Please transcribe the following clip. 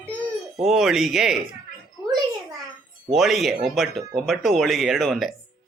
ಹೋಳಿಗೆ. ಹೋಳಿಗೆ, ಒಬ್ಬಟ್ಟು, ಒಬ್ಬಟ್ಟು, ಹೋಳಿಗೆ ಎರಡು ಒಂದೇ.